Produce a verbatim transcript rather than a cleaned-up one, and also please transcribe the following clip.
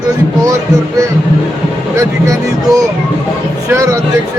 पवारतर्फे त्या ठिकाणी जो शहर अध्यक्ष.